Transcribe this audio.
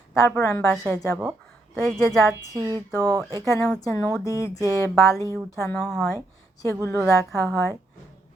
তারপর আমি বাসায় যাব। তো এই যে যাচ্ছি, তো এখানে হচ্ছে নদীর যে বালি উঠানো হয় সেগুলো রাখা হয়।